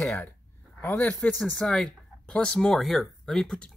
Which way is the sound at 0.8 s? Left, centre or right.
Left.